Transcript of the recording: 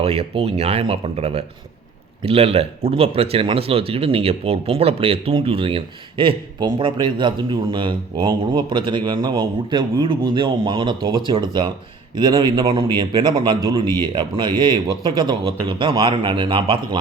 அவள் எப்போவும் நியாயமாக பண்ணுறவ. இல்லை இல்லை, குடும்ப பிரச்சனை மனசில் வச்சுக்கிட்டு நீங்கள் இப்போ ஒரு பொம்பளை பிள்ளையை தூண்டி விடுறீங்க. ஏ பொம்பளை பிள்ளையை தான் தூண்டி விடணும், உன் குடும்ப பிரச்சனைக்கு வேணா உன் வீட்டை வீடு புகுந்தே உன் மகனை துவைச்சி எடுத்தான், இது என்ன பண்ண முடியும், இப்போ என்ன பண்ணலான்னு சொல்லு நீ அப்படின்னா, ஏய் ஒத்த கத்தை மாறேன் நான் பார்த்துக்கலாம்.